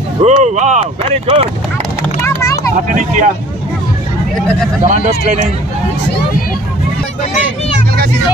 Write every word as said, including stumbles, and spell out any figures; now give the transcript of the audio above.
ओह वाह, very good. आपने नहीं किया कमांडोज ट्रेनिंग।